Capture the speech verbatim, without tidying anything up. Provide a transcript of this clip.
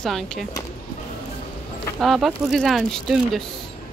Sanki. Aa bak bu güzelmiş, dümdüz.